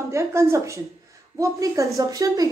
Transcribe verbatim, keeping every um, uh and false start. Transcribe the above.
On their consumption. वो अपने consumption पे।